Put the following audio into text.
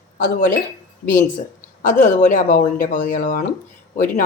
അതുപോലെ ബീൻസ്, അതുപോലെ ആ ബൗളിന്റെ പകുതി അളവാണ്. ഒരു